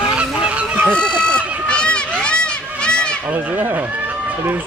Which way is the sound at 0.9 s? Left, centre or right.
Centre.